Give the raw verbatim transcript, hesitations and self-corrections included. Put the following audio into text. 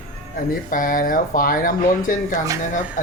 อันนี้แปลแล้วฝายน้ำล้นเช่นกันนะครับ